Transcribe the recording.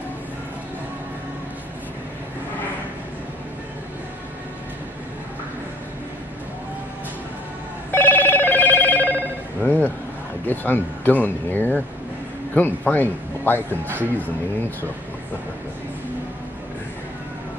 I guess I'm done here. Couldn't find blackened seasoning, so.